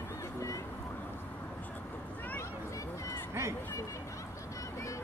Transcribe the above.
Hey.